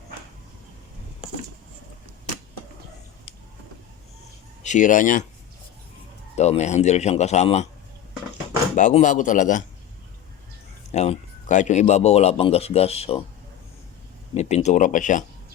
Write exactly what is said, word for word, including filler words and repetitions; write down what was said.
Sira niya. Ito, may handle siyang kasama. Bagong-bago talaga. Ayun. Kahit yung ibabaw wala pang gasgas. Oh. May pintura pa siya.